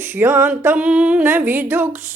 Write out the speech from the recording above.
யாந்தம் ந விதுக்.